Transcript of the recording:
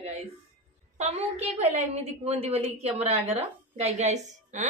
Guys, ତମକୁ କିଏ କହିଲା ଏମିତି କୁହନ୍ତି ବୋଲି କ୍ୟାମେରା ଆଗର ଗାଇ ଗାଇସ୍?